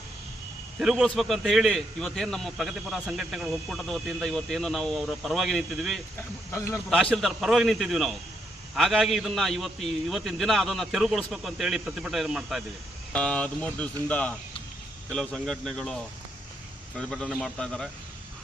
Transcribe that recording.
ತೆರವುಗೊಳಿಸ್ಬೇಕು ಅಂತ ಹೇಳಿ ಇವತ್ತೇನು ನಮ್ಮ ಪ್ರಗತಿಪರ ಸಂಘಟನೆಗಳ ಒಕ್ಕೂಟದ ವತಿಯಿಂದ ಇವತ್ತೇನು ನಾವು ಅವರ ಪರವಾಗಿ ನಿಂತಿದ್ವಿ, ತಹಶೀಲ್ದಾರ್ ಪರವಾಗಿ ನಿಂತಿದ್ವಿ ನಾವು. ಹಾಗಾಗಿ ಇದನ್ನು ಇವತ್ತಿನ ದಿನ ಅದನ್ನು ತೆರವುಗೊಳಿಸ್ಬೇಕು ಅಂತ ಹೇಳಿ ಪ್ರತಿಭಟನೆ ಮಾಡ್ತಾ ಇದ್ದೀವಿ. 13 ದಿವಸದಿಂದ ಕೆಲವು ಸಂಘಟನೆಗಳು ಪ್ರತಿಭಟನೆ ಮಾಡ್ತಾ ಇದ್ದಾರೆ.